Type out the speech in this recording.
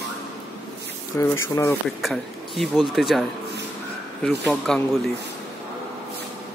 তো এবার শোনার অপেক্ষায় কি বলতে চায় রূপক গাঙ্গুলি।